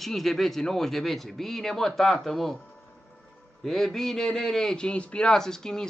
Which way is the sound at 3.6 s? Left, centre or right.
Centre.